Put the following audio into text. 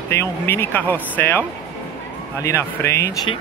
Tem um mini carrossel ali na frente.